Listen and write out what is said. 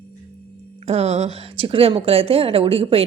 చిక్కుడుకాయ ముక్కలు అయితే అంటే ఉడికిపోయి.